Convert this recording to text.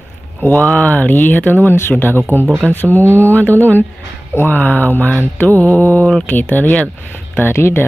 Wah, lihat teman-teman, sudah aku kumpulkan semua teman-teman. Wow, mantul. Kita lihat tadi.